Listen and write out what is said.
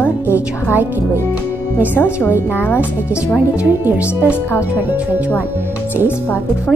Age, height and weight. Michelle Julie Niles, age is 23 years, as of 2021. She is 5 feet 4.